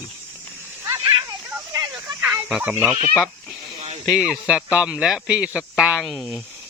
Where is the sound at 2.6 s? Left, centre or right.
Centre.